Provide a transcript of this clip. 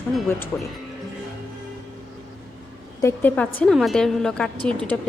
Wait করি। দেখতে পাচ্ছেন আমাদের হলো কাচ্চির দুটো।